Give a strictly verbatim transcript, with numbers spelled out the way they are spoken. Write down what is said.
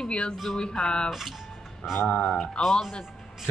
Bills do we have? Ah. All the.